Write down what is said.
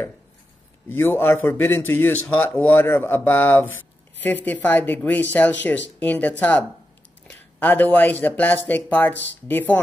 You are forbidden to use hot water above 55 degrees Celsius in the tub. Otherwise, the plastic parts deform.